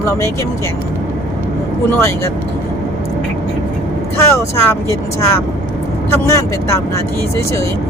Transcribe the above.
เราไม่เข้มแข็ง ผู้น้อยก็ ข้าวชามเย็นชาม ทำงานไปตามหน้าที่เฉยๆ